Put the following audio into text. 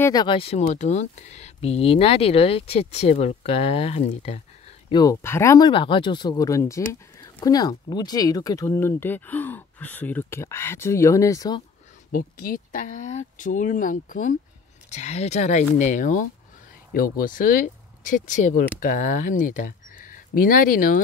에다가 심어둔 미나리를 채취해 볼까 합니다. 요 바람을 막아줘서 그런지 그냥 노지에 이렇게 뒀는데 벌써 이렇게 아주 연해서 먹기 딱 좋을 만큼 잘 자라 있네요. 요것을 채취해 볼까 합니다. 미나리는.